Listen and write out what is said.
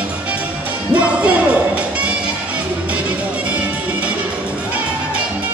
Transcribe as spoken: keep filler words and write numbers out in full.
Dua puluh.